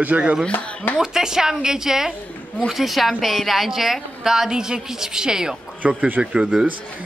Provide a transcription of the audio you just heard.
Başak Hanım. Muhteşem gece, muhteşem bir eğlence. Daha diyecek hiçbir şey yok. Çok teşekkür ederiz.